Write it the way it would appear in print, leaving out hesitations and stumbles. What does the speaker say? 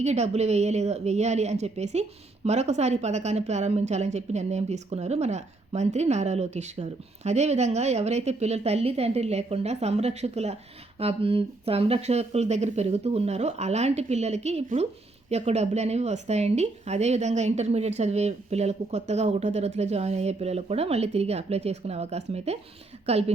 డబ్బులు వేయాలి అని చెప్పేసి మరొకసారి పథకాన్ని ప్రారంభించాలని చెప్పి నిర్ణయం తీసుకున్నారు మన మంత్రి నారా లోకేష్ గారు. అదేవిధంగా ఎవరైతే పిల్లలు తల్లి తండ్రి లేకుండా సంరక్షకుల దగ్గర పెరుగుతూ ఉన్నారో అలాంటి పిల్లలకి ఇప్పుడు ఈ యొక్క డబ్బులు అనేవి వస్తాయండి. అదేవిధంగా ఇంటర్మీడియట్ చదివే పిల్లలకు, కొత్తగా ఒకటో తరగతిలో జాయిన్ అయ్యే పిల్లలకు కూడా మళ్ళీ తిరిగి అప్లై చేసుకునే అవకాశం అయితే.